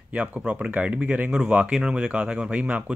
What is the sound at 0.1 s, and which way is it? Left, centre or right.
Speech, right.